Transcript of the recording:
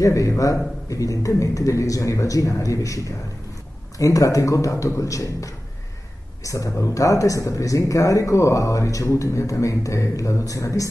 Aveva evidentemente delle lesioni vaginali e vescicali. È entrata in contatto col centro. È stata valutata, è stata presa in carico, ha ricevuto immediatamente l'adozione a distanza.